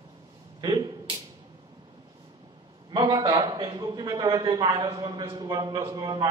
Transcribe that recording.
ठीक. मग आता टेक्स्टबुकची मेथड आहे ते -1 raise to 1 plus 1.